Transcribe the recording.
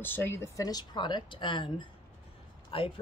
I'll show you the finished product. I